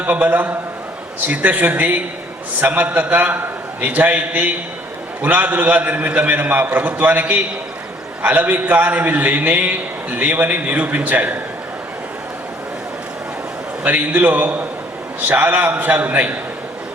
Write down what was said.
బలం, చిత్తశుద్ధి, సమర్థత, నిజాయితీ పునాదులుగా నిర్మితమైన మా ప్రభుత్వానికి అలవి కానివి లేనే లేవని నిరూపించాయి. మరి ఇందులో చాలా అంశాలు ఉన్నాయి.